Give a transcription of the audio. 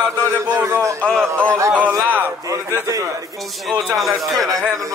I thought that boy was on live on the Instagram. Whole time that's quick. I had him.